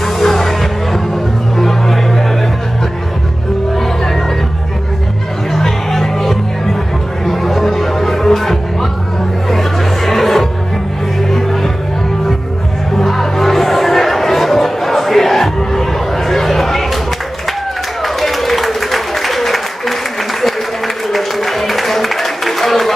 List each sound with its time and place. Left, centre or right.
0.0 s music: centre
3.7 s music: centre
5.5 s music: centre
12.9 s music: centre
18.0 s applause: centre
20.4 s a sound: centre